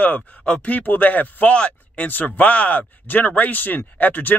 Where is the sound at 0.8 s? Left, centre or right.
Left.